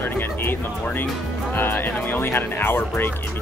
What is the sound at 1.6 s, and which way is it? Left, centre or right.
Speech, left.